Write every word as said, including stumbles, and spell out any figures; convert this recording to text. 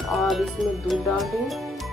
और इसमें दूध डाल रही हूँ।